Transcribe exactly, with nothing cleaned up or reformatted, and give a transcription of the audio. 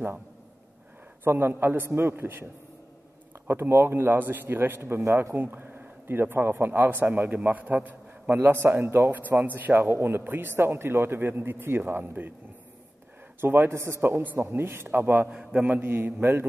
Islam, sondern alles Mögliche. Heute Morgen las ich die rechte Bemerkung, die der Pfarrer von Ars einmal gemacht hat. Man lasse ein Dorf zwanzig Jahre ohne Priester und die Leute werden die Tiere anbeten. Soweit ist es bei uns noch nicht, aber wenn man die Meldung